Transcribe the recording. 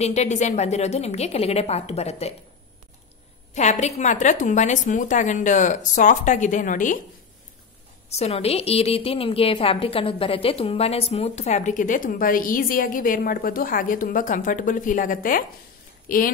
Printed design ಬಂದಿರೋದು ನಿಮಗೆ ಕೆಳಗಡೆ ಪಾರ್ಟ್ ಬರುತ್ತೆ. ಫ್ಯಾಬ್ರಿಕ್ ಮಾತ್ರ ತುಂಬಾನೇ ಸ್ಮೂತ್ ಆಗಿ ಅಂಡ್ ಸಾಫ್ಟ್ ಆಗಿದೆ ನೋಡಿ. ಸೊ ನೋಡಿ, ಈ ರೀತಿ ನಿಮಗೆ ಫ್ಯಾಬ್ರಿಕ್ ಅನ್ನೋದು ಬರುತ್ತೆ. ತುಂಬಾನೇ ಸ್ಮೂತ್ ಫ್ಯಾಬ್ರಿಕ್ ಇದೆ, ತುಂಬಾ ಈಸಿಯಾಗಿ ವೇರ್ ಮಾಡಬಹುದು, ಹಾಗೆ ತುಂಬಾ ಕಂಫರ್ಟಬಲ್ ಫೀಲ್ ಆಗುತ್ತೆ. ಏನು.